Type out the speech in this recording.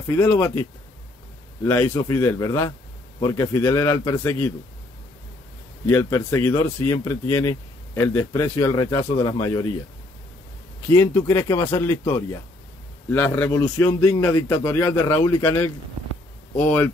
¿Fidel o Batista? La hizo Fidel, ¿verdad? Porque Fidel era el perseguido. Y el perseguidor siempre tiene el desprecio y el rechazo de las mayorías. ¿Quién tú crees que va a ser la historia? ¿La revolución digna dictatorial de Raúl y Canel o el